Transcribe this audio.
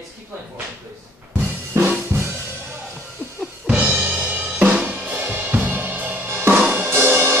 Keep playing for me, please.